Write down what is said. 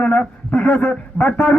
না, ঠিক আছে, বাট তার।